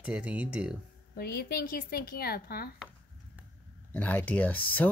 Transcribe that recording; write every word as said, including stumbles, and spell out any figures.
Did he do? What do you think he's thinking up, huh? An idea so